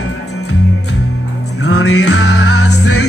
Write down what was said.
Honey, I stay.